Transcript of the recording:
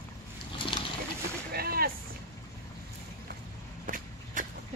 Get it to the grass.